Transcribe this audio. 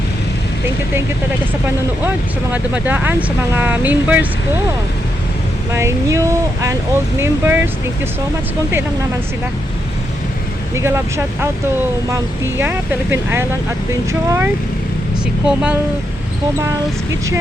Thank you, thank you talaga sa panonood, sa mga dumadaan, sa mga members ko. My new and old members, thank you so much. Konti lang naman sila. Mega love shout out to Ma'am Tia, Philippine Island Adventure, si Komal's Kitchen.